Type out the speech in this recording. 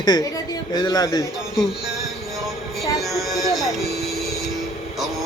এটা দিয়ে এই যে লাঠি।